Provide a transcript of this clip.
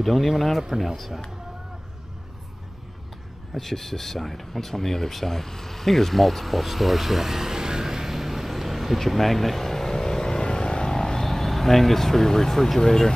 Don't even know how to pronounce that. That's just this side. What's on the other side? I think there's multiple stores here. Get your magnets for your refrigerator.